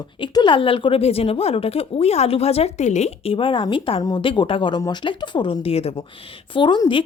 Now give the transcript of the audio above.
একটু লাল লাল করে ভেজে নেবো আলুটাকে ওই আলু ভাজার তেলেই। এবার আমি তার মধ্যে গোটা গরম মশলা একটু ফোড়ন দিয়ে দেবো। ফোড়ন দিয়ে।